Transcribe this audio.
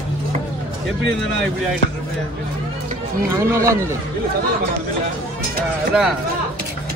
எப்படி இருந்தேன்னா இப்படி ஆகிட்டு. அந்த மாதிரி தான் இருந்தது. இல்லை, அதான்.